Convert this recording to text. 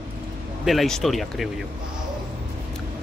De la historia, creo yo.